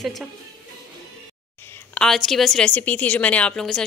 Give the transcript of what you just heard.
अच्छा, आज की बस रेसिपी थी जो मैंने आप लोगों के साथ।